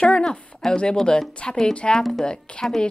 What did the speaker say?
Sure enough, I was able to tappity tap the cappity